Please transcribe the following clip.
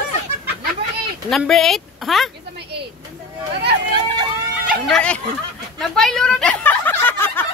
Number 8. Number 8, ha? Kisa may 8. Number 8. Nagbaylo ra.